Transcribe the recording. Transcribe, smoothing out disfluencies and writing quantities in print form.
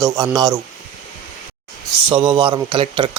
అన్నారు. సోమవారం కలెక్టర్.